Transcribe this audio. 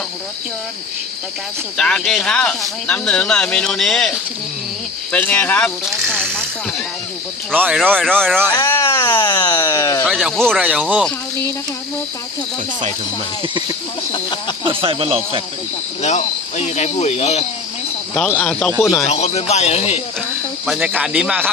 ของรถยนต์แต่การสูบ จ่าเก่งครับนำเสนอหน่อยเมนูนี้ เป็นไงครับ ร่างกายมากกว่าการอยู่บนท้อง ร้อยร้อยร้อยร้อย ร้อยอย่างฮู้ร้อยอย่างฮู้ คราวนี้นะคะ เมื่อก๊าซคาร์บอนไดออกไซด์เข้าสู่ร่างกาย เปิดไฟมาหลอกแฟลช แล้วไม่มีใครพูดอีกแล้วเลย ต้องพูดหน่อย สองคนเป็นใบ้แล้วพี่ บรรยากาศดีมากครับ